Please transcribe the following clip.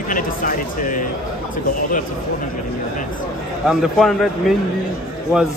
Kind of decided to go all the way up to 400 in your events? The 400 mainly was